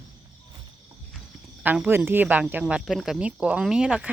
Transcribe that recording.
บางพื้นที่บางจังหวัดเพิ่นก็มีกลองมีระฆัง